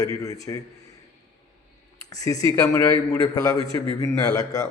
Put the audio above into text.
রয়েছে। সিসি ক্যামেরায় মুড়ে ফেলা হয়েছে বিভিন্ন এলাকা।